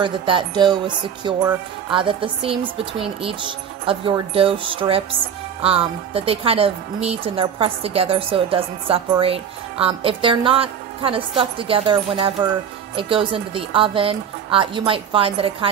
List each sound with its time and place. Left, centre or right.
0.0 s music: centre
1.9 s a woman's voice: centre